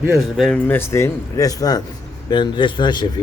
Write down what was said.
Biliyorsunuz benim mesleğim restoran. Ben restoran şefiyim.